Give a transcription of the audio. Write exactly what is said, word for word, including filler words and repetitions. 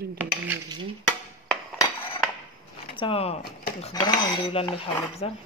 نديرو الماء بزاف. حتى الخضرة نديرو لها الملحة والابزار.